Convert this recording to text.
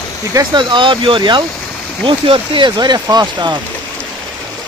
یہِ گژھِ نہٕ حظ آب یورٕ یَلہٕ، ووٚتھ یورٕ تیز، واریاہ فاسٹ آب۔